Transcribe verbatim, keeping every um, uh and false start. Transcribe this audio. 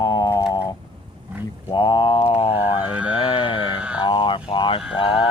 มีควายแน่ควายควายควา